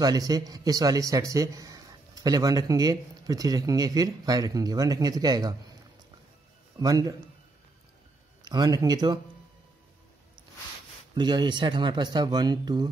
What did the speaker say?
वाले सेट से पहले 1 रखेंगे, फिर 3 रखेंगे, फिर 5 रखेंगे। 1 रखेंगे तो क्या आएगा, 1 रखेंगे तो ये सेट हमारे पास था 1 2।